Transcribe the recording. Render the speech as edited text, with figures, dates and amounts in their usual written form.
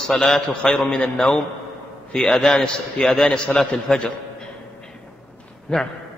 الصلاة خير من النوم في أذان صلاة الفجر. نعم.